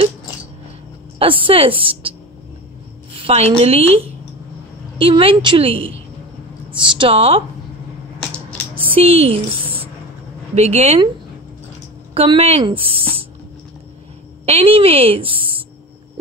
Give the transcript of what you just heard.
Assist, finally, eventually, stop, cease, begin, commence, anyways.